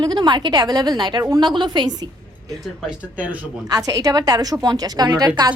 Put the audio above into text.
কিন্তু মার্কেটে অ্যাভেলেবেল না। এটার ওড়নাগুলো ফেন্সি। এটার প্রাইসটা 1350। আচ্ছা, এটা আবার 1350, কারণ এটার কাজ।